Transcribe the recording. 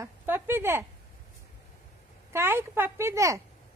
ಪಪ್ಪಿದೆ ಕಾಯ್ಕ್ ಪಪ್ಪಿದೆ.